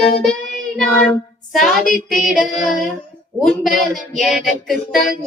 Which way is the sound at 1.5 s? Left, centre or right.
Centre.